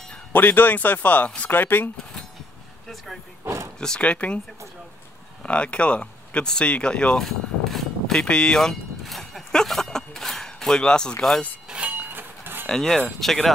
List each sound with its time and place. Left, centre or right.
0.3 s speech: left
1.5 s speech: left
3.4 s a sound: right
3.8 s speech: centre
5.4 s speech: centre
7.2 s a sound: centre
11.7 s train: centre
12.1 s a sound: right
12.6 s speech: centre